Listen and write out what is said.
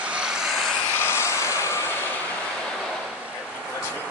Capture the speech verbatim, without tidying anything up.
(no speech)